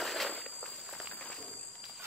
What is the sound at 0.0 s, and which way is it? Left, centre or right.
Walk, centre.